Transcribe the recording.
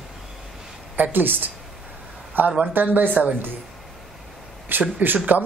At least, or 110 by 70. You should come.